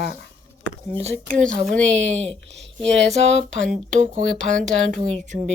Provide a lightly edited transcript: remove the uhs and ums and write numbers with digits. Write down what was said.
색종이 4분의 1에서 반, 또 거기에 반을 자른 종이 준비해.